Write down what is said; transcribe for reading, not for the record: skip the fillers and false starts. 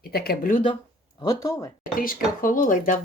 І таке блюдо готове. Трішки охололо і.